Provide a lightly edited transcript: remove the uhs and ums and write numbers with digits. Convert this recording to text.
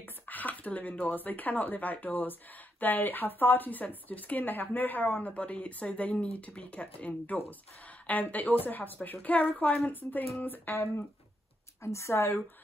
Have to live indoors, they cannot live outdoors. They have far too sensitive skin, they have no hair on their body, so they need to be kept indoors. They also have special care requirements and things, and so